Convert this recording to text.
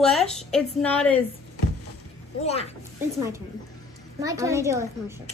Flesh, it's not as... Yeah, it's my turn. My turn. I'm going to do it with my sugar.